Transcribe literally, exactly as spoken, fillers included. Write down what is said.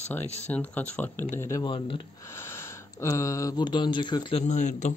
X'in kaç farklı değeri vardır? Ee, burada önce köklerini ayırdım.